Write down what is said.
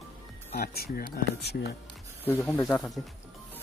आथिङा आथिङा। लोगो हमबाय जाथारसै।